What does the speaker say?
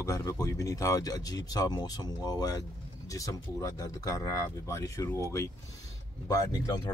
घर पे कोई भी नहीं था। अजीब सा मौसम हुआ हुआ है, जिस्म पूरा दर्द कर रहा है। अभी बारिश शुरू हो गई, बाहर निकला हूँ थोड़ा।